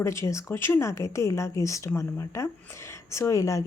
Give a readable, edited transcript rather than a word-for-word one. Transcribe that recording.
కూడా చేసుకోవచ్చు. నాకైతే ఇలాగే ఇష్టం అనమాట. సో ఇలాగే.